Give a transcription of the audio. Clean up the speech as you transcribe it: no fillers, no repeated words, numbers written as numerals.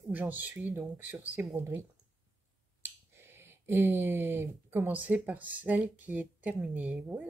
Où j'en suis donc sur ces broderies. Et commencer par celle qui est terminée. Voilà.